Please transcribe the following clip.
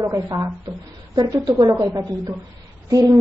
Che hai fatto, per tutto quello che hai patito. Ti